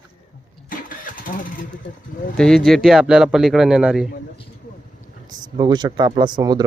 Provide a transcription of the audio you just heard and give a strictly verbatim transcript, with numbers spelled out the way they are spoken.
ते ही जेटी आपल्याला पलीकडे नेणारी आहे. बघू शकता आपला समुद्र.